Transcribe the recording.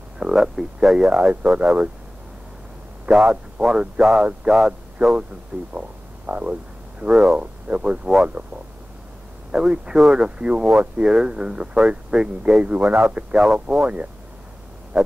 And let me tell you, I thought I was one of God's chosen people. I was thrilled. It was wonderful. And we toured a few more theaters, and the first big engagement went out to California. At